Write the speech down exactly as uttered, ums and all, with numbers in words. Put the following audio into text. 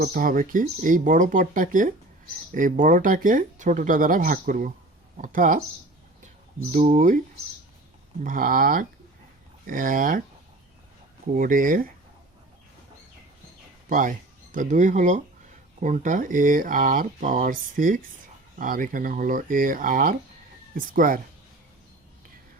করতে হবে কি, এই বড় পদটাকে, এই বড়টাকে ছোটটা দ্বারা ভাগ করব, অর্থাৎ দুই ভাগ এক করে পাই। তো দুই হলো কোনটা? এ আর পাওয়ার সিক্স, আর এখানে হলো এ আর স্কোয়ার।